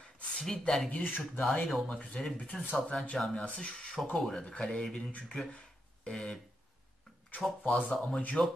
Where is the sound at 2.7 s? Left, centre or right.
Centre.